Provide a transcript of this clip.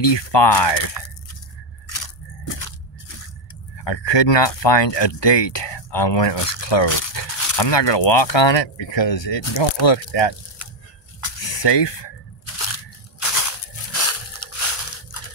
85. I could not find a date on when it was closed. I'm not going to walk on it because it don't look that safe.